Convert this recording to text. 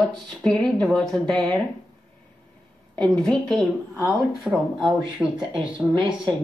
Spirit was there, and we came out from Auschwitz as messengers.